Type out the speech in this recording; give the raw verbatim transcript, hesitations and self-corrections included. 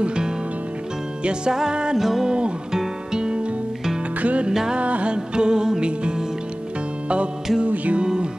Yes, I know I could not pull me up to you.